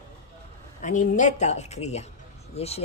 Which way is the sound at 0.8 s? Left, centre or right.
Left.